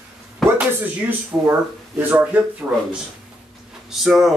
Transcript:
What this is used for is our hip throws. So